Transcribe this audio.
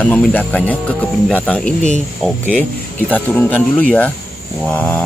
Memindahkannya ke kebun binatang ini. Oke, kita turunkan dulu ya. Wow.